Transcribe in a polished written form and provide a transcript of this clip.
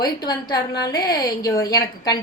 போயிட்டு வந்துட்டாருனாலே இங்கே எனக்கு.